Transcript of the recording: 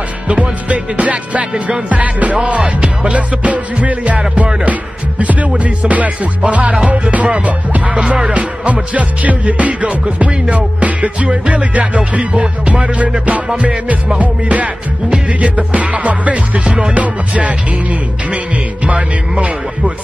The ones faking jacks, packing guns, acting hard. But let's suppose you really had a burner. You still would need some lessons on how to hold it firmer. The murder, I'ma just kill your ego, 'cause we know that you ain't really got no people. Muttering about my man this, my homie that. You need to get the f out my face, 'cause you don't know me, Jack. Eeny, meeny, miny, mo. I put